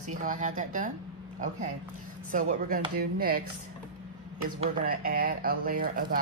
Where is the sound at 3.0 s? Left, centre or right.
Right.